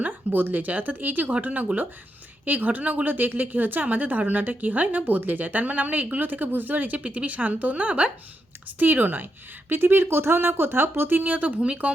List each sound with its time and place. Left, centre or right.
0.0 s a woman's voice: right
11.2 s a woman's voice: right